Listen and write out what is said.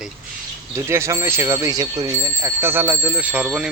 দুটার সময় সেভাবে হিসেব করে নেবেন। একটা চালাইতে হলে সর্বনিম্ন।